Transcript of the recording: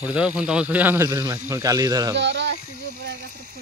ଛୋଡ଼ିଦେବ, ପୁଣି ତମ ଛୋଡ଼ିବ, ଆମେ ମାଛ ପୁଣି କାଲି ଧରା ହବ। ଜର ଆସିଯିବ ପୁରା ଏକାଥରେ।